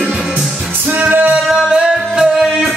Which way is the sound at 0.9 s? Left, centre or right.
Right.